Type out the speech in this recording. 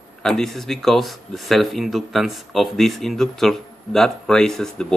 And this is because the self-inductance of this inductor that raises the